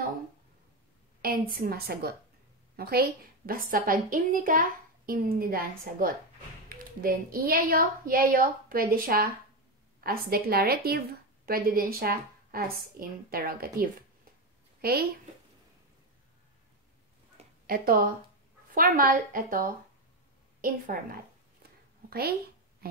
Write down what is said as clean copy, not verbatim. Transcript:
And sumasagot. Okay? Basta pag imnika, imnida ang sagot. Then, iyeyo, yeyo, pwede siya as declarative, pwede din siya as interrogative. Okay? Ito, formal, ito, informal. Okay?